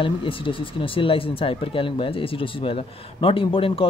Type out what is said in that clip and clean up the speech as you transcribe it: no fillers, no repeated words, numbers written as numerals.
Acidosis, किन cell lysis हुन्छ, hyper क्यालेमिक भइहाल्छ, एसिडोसिस भइहाल्छ। Not important cause.